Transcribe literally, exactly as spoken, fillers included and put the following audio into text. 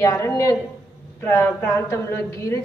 అరణ్య ప్రా ప్రాంతంలో గిరి.